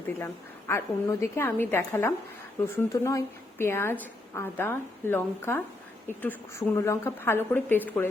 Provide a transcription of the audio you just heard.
দিলাম। আর অন্যদিকে আমি দেখালাম রসুন তো নয়, পেঁয়াজ, আদা, লঙ্কা, একটু শুকনো লঙ্কা ভালো করে পেস্ট করে।